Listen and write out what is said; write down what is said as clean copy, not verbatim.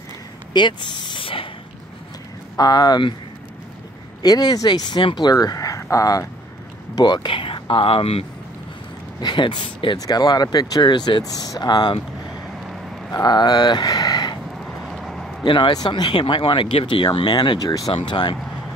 It is a simpler book. It's got a lot of pictures. It's you know, it's something you might want to give to your manager sometime.